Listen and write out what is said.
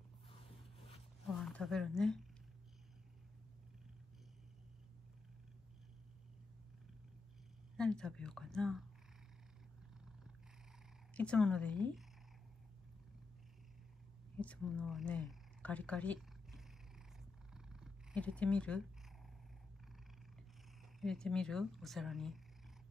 ご飯食べるね。何食べようかな。いつものでいい？いつものはね、カリカリ。入れてみる？入れてみる？お皿に。